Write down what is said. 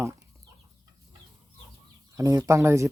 อันนี้ตั้งได้สิ